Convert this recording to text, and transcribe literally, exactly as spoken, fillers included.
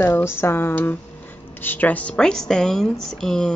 So some Distress Spray Stains and.